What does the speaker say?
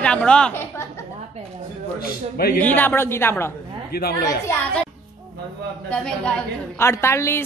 સાંભળો, ગીત સાંભળો, ગીત સાંભળો. ગીત સાંભળો. પછી આગળ તમે ગાઓ. 48.